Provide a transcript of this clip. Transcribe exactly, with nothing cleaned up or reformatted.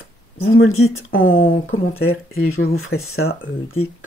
Vous me le dites en commentaire et je vous ferai ça euh, dès